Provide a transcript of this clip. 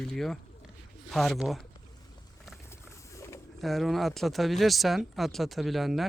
Geliyor. Parvo. Eğer onu atlatabilirsen, atlatabilenler.